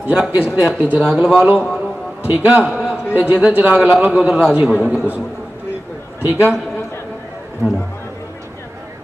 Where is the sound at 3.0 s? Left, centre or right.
Left.